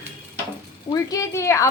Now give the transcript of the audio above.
উল্টিয়ে দিয়ে।